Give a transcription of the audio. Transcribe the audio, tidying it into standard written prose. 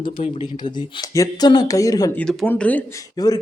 போய் விடுகின்றது. எத்தனை கயிறுகள் இது போன்று இவருக்கு.